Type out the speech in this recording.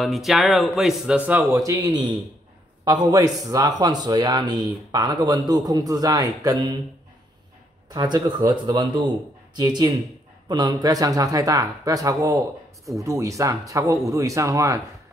你加热喂食的时候，我建议你包括喂食啊、换水啊，你把那个温度控制在跟它这个盒子的温度接近，不要相差太大，不要超过5度以上。超过5度以上的话，